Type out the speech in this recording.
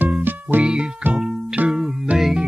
We've got to make.